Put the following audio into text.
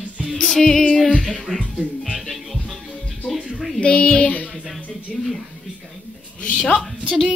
To the shop to do.